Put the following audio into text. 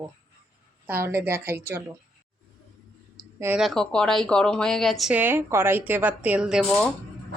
তাহলে দেখাই, চলো। এই দেখো কড়াই গরম হয়ে গেছে, কড়াইতে এবার তেল দেব।